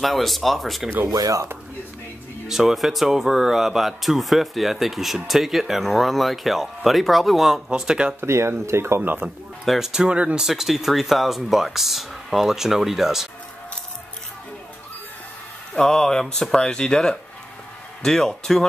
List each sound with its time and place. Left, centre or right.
0.0 s speech: centre
2.4 s speech: centre
7.7 s speech: centre
8.2 s speech: right
9.2 s speech: right
9.9 s speech: right
10.4 s speech: centre
15.7 s speech: centre